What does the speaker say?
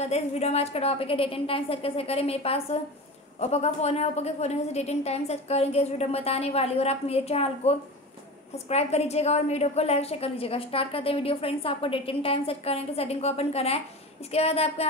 इस वीडियो में आज का टॉपिक है date and time set कैसे करें। मेरे पास ओप्पो का फ़ोन है, ओप्पो के फ़ोन से date and time set करेंगे इस वीडियो में बताने वाली हूँ। और आप मेरे चैनल को सब्सक्राइब कर लीजिएगा और वीडियो को लाइक शेयर कर लीजिएगा। स्टार्ट करते हैं वीडियो। फ्रेंड्स, आपको date and time set करने की सेटिंग को ओपन करना है। इसके बाद आपको